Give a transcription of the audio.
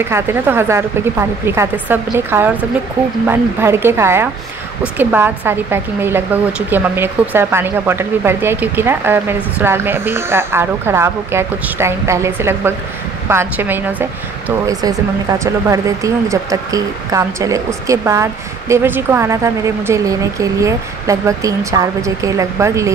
खाते ना तो 1000 रुपये की पानी पूरी खाते। सब ने खाया और सबने खूब मन भर के खाया। उसके बाद सारी पैकिंग मेरी लगभग हो चुकी है। मम्मी ने खूब सारा पानी का बॉटल भी भर दिया है, क्योंकि ना मेरे ससुराल में अभी RO ख़राब हो गया है कुछ टाइम पहले से, लगभग 5-6 महीनों से। तो इस वजह से मम्मी ने कहा चलो भर देती हूँ जब तक कि काम चले। उसके बाद देवर जी को आना था मेरे मुझे लेने के लिए लगभग 3-4 बजे के लगभग।